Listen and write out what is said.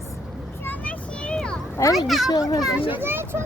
Evet, bir şey olmaz. Çok.